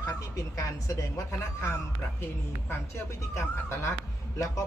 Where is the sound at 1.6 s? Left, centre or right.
Left.